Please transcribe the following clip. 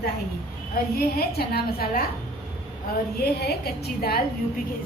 है। और ये है चना मसाला और ये है कच्ची दाल यूपी के।